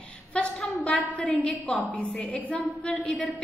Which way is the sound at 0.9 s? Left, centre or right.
Left.